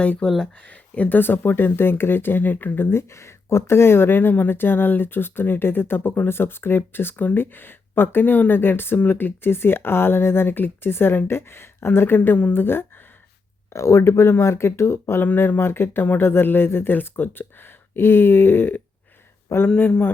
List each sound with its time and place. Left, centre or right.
0.0 s speech: left
1.2 s speech: left
3.1 s speech: left
13.7 s speech: left
15.2 s speech: left
19.6 s speech: left